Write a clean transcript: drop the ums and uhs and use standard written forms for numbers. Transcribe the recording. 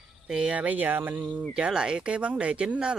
Thì bây giờ mình trở lại cái vấn đề chính đó.